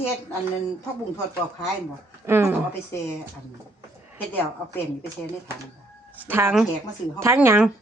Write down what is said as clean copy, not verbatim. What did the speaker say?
เฮ็ดอันนั้นผักบุ้งทอดกรอบขายแม่นบ่ เฮาต้องเอาไปแช่ อันเฮ็ดแล้วเอาแป้งนี่ไปแช่ในถัง ถัง แขกมาซื้อเฮา ถังหยัง